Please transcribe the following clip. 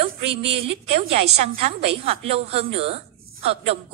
Premier League kéo dài sang tháng 7 hoặc lâu hơn nữa, hợp đồng.